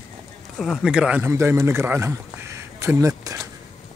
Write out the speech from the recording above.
نقرأ عنهم دائما، نقرأ عنهم في النت.